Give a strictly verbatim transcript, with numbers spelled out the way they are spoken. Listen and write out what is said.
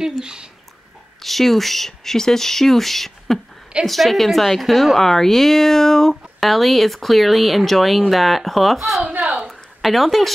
Shoosh. Shoosh. She says shoosh. This chicken's like, who are you? Ellie is clearly enjoying that hoof. Oh, no. I don't think